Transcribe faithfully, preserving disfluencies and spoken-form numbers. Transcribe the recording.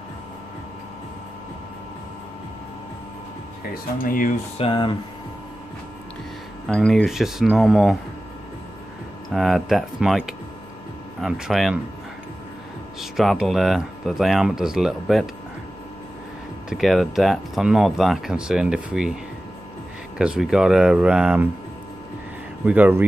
Okay, so I'm gonna use um, I'm gonna use just a normal uh, depth mic and try and straddle the, the diameters a little bit to get a depth. I'm not that concerned if we, because we gotta um, we gotta re